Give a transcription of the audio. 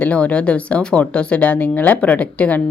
ഇതിൽ ഓരോ ദിവസവും ഫോട്ടോസ് ഇടുക. നിങ്ങളെ പ്രൊഡക്റ്റ്.